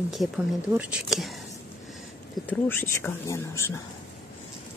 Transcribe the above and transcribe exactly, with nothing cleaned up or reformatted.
Маленькие помидорчики. Петрушечка мне нужна.